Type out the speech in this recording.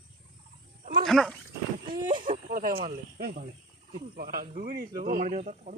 পড়ে থাকে মারলে। 2 মিনিট। মারি দেবো তো।